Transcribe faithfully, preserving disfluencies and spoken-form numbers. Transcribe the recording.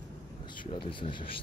Znači, da izađeš.